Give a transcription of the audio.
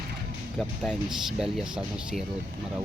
Grab Times, Belia San Jose Road, Marawi.